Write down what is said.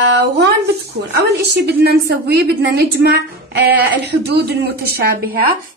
وهون بتكون أول إشي بدنا نسويه، بدنا نجمع الحدود المتشابهة.